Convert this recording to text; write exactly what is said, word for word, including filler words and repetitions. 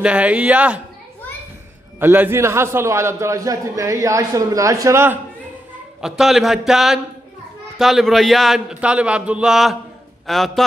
النهائية الذين حصلوا على الدرجات النهائية عشرة من عشرة: الطالب هتان، الطالب ريان، الطالب عبد الله، الطالب.